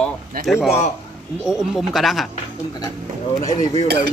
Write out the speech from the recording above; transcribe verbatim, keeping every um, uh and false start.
Chảy bò. Um um um cà đăng hả? Um cà đăng. Ờ, nãy review là.